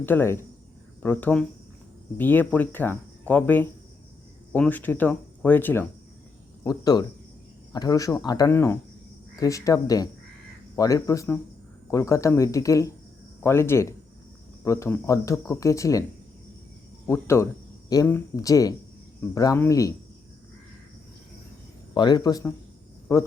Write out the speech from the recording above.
বিশ্ববিদ্যালয়ের প্রথম বিএ পরীক্ষা কবে অনুষ্ঠিত হয়েছিল? উত্তর 1858 খ্রিস্টাব্দে। পরের প্রশ্ন, কলকাতা মেডিকেল কলেজের প্রথম অধ্যক্ষ কে ছিলেন? উত্তর এম.জে. ব্রামলি। পরের প্রশ্ন।